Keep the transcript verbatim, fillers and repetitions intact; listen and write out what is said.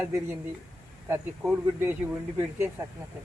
తిరిగింది. ప్రతి కోడిగుడ్డు వేసి వండి పెడితే చక్కగా.